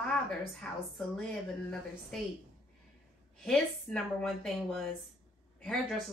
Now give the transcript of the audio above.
Father's house to live in another state, his number one thing was hairdressers.